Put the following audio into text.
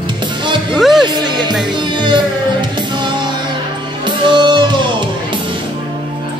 Woo, sing it, baby. The air tonight. Oh, Lord.